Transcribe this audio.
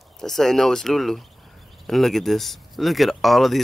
That's how you know it's Lulu. And look at this. Look at all of these.